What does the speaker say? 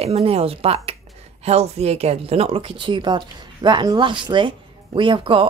Getting my nails back healthy again. They're not looking too bad. Right, and lastly, we have got